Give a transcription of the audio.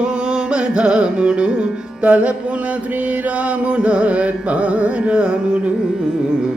వ్యోమధాముడు తలపున శ్రీరామునాత్మారాముడు.